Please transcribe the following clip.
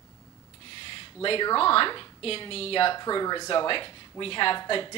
Later on in the Proterozoic, we have